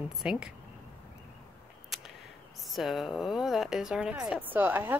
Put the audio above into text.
Sink. So that is our next step. So I have